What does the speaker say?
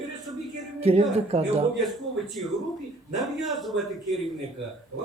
Собі керівника. Не Керівника, да. обов'язково цій групі нав'язувати керівника.